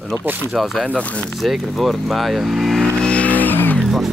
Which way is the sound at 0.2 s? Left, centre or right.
Right.